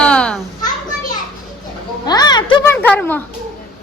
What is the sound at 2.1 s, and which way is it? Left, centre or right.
Speech, centre.